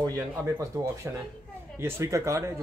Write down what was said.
अब मेरे पास दो ऑप्शन है। ये सुइका कार्ड है जो।